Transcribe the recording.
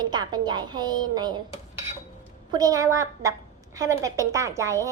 เป็นกากเป็นใยให้ใน พูดง่ายๆว่าแบบให้มันไปเป็นกากใยให้